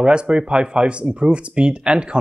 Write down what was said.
Raspberry Pi 5's improved speed and